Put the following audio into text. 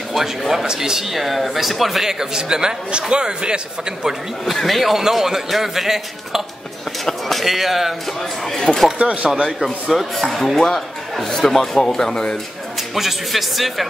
J'y crois, parce qu'ici, ben c'est pas le vrai, quoi, visiblement. Je crois un vrai, c'est fucking pas lui. Mais non, il y a un vrai quelque part. Et Pour porter un chandail comme ça, tu dois justement croire au Père Noël. Moi, je suis festif.